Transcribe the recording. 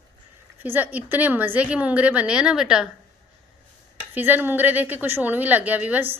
फिज़ा, इतने मज़े के मुंगरे बने हैं ना बेटा। फिज़ा ने मुंगरे देख के कुछ होने भी लग गया भी बस।